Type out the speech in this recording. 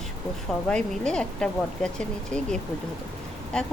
সবাই মিলে একটা বটগাছের নিচেই গিয়ে পুজো হতো। এখন।